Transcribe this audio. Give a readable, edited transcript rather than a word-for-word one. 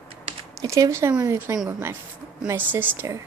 Okay, so I'm going to be playing with my sister.